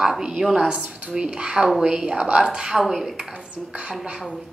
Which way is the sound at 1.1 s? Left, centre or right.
Centre.